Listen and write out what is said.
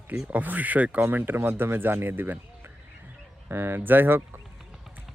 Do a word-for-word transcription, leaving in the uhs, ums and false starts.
কি অবশ্যই কমেন্টের মাধ্যমে জানিয়ে দিবেন। যাই হোক।